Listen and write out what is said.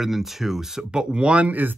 Than 2. So, but 1 is